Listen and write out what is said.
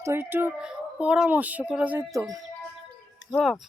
তো একটু পরামর্শ করা যেত। হ।